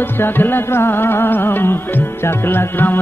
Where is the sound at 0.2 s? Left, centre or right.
Left.